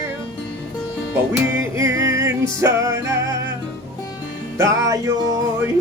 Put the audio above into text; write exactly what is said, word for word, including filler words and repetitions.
Bawiin sana tayo'y.